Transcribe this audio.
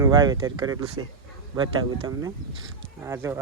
વાવેતર કરેલું છે, બતાવું તમને. આ જો.